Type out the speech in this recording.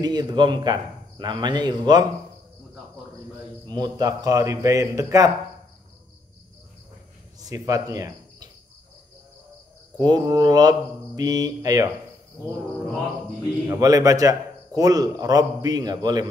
Diidghamkan. Namanya idgham mutaqaribain, dekat sifatnya. Qul rabbi, ayo. Nggak boleh baca qul rabbi, nggak boleh.